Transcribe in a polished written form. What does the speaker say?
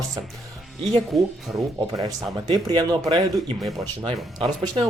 І яку гру обереш саме ти. Приємного перегляду, і ми починаємо. А розпочнемо.